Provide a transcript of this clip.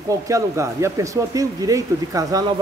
Qualquer lugar. E a pessoa tem o direito de casar novamente.